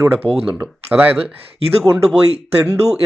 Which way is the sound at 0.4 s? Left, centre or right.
Centre.